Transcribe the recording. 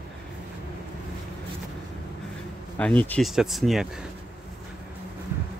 Они чистят снег.